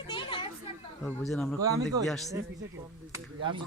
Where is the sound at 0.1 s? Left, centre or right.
Centre.